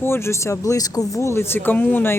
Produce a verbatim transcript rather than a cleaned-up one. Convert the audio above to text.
Знаходжуся близько вулиці Комуна.